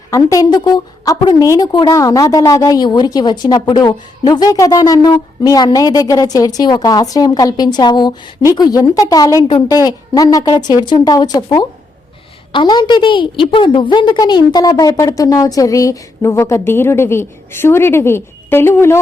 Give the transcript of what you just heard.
అంతెందుకు, అప్పుడు నేను కూడా అనాథలాగా ఈ ఊరికి వచ్చినప్పుడు నువ్వే కదా నన్ను మీ అన్నయ్య దగ్గర చేర్చి ఒక ఆశ్రయం కల్పించావు. నీకు ఎంత టాలెంట్ ఉంటే నన్ను అక్కడ చేర్చుంటావు చెప్పు. అలాంటిది ఇప్పుడు నువ్వెందుకని ఇంతలా భయపడుతున్నావు చెర్రీ? నువ్వొక ధీరుడివి, శూరుడివి. తెలుగులో.